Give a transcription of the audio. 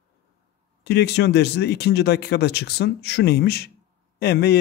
Direksiyon dersi de ikinci dakikada çıksın. Şu neymiş? M ve Y.